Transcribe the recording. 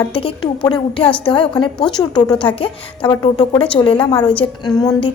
থেকে একটু উপরে উঠে আসতে হয়, ওখানে প্রচুর টোটো থাকে। তারপর টোটো করে চলে এলাম। আর ওই যে মন্দির।